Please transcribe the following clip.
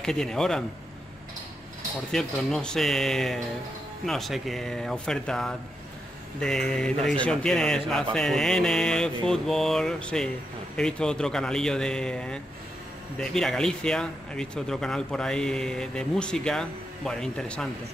Que tiene Orange. Por cierto, no sé qué oferta de televisión tiene, la CNN, fútbol, sí. He visto otro canalillo de mira, Galicia, he visto otro canal por ahí de música, bueno, interesante.